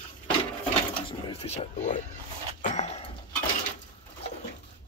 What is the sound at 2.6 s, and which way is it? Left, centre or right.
Dog, centre.